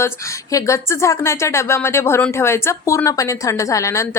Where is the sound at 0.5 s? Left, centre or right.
Left.